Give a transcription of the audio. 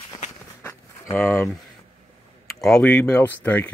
All the emails, thank